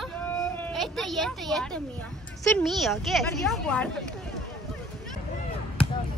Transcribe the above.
Este y este y este es mío. Son míos, ¿qué decís?